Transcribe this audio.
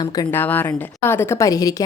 നമുക്ക് ഉണ്ടാവാറുണ്ട്. അപ്പോൾ അതൊക്കെ പരിഹരിക്കാൻ